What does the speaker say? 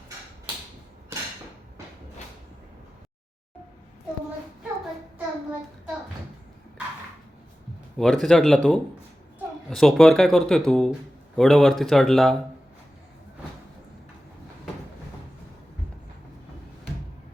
वरती चढला तू? सोफ्यावर काय करतोय तू? एवढं वरती चढला.